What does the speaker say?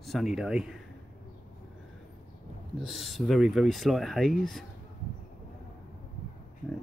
Sunny day. Just very, very slight haze.